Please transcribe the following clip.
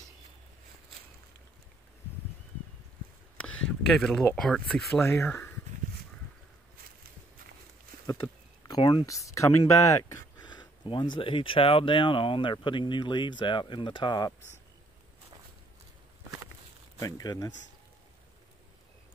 We gave it a little artsy flair. But the corn's coming back. The ones that he chowed down on, they're putting new leaves out in the tops. Thank goodness.